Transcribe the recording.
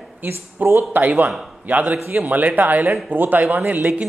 is pro Taiwan. याद रखिए मलेटा island pro Taiwan है, लेकिन